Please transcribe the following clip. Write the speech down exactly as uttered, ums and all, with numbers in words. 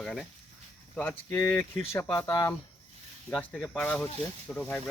বাগানে। তো আজকে খিরসাপাত আম গাছ থেকে পাড়া হচ্ছে ছোট ভাই।